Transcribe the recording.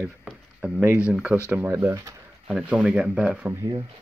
Amazing custom right there, and it's only getting better from here.